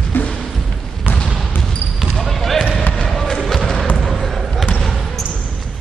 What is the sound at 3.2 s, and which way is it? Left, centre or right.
Basketball bounce, centre.